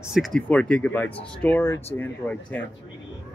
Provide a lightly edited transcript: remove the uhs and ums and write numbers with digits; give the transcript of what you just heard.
64 gigabytes of storage, Android 10.